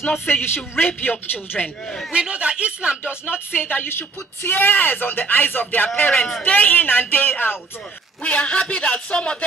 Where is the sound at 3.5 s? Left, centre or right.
Left.